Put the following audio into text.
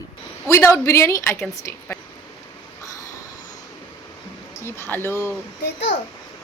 Without biryani I can stay. কি ভালো। তো।